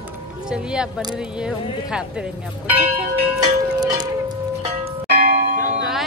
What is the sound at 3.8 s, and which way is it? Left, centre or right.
Music, centre.